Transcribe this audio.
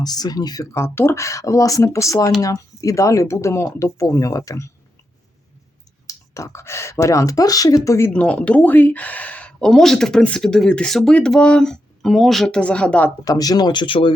Сигніфікатор, власне, послання, і далі будемо доповнювати. Так, варіант перший, відповідно, другий. Можете, в принципі, дивитись обидва, можете загадати там жіночу, чоловічу.